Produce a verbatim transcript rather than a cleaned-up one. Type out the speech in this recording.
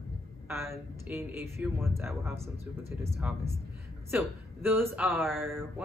And in a few months I will have some sweet potatoes to harvest. So those are one.